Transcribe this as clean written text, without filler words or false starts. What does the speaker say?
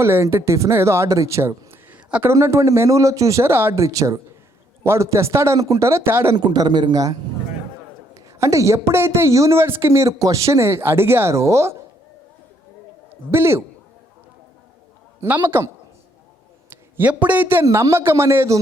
లేదంటే టిఫిన్ ఏదో ఆర్డర్ ఇచ్చారు. అక్కడ ఉన్నటువంటి మెనూలో చూశారు, ఆర్డర్ ఇచ్చారు. వాడు తెస్తాడనుకుంటారా, తేడనుకుంటారా మీరు? ఇంకా అంటే ఎప్పుడైతే యూనివర్స్కి మీరు క్వశ్చన్ అడిగారో, బిలీవ్, నమ్మకం. ఎప్పుడైతే నమ్మకం అనేది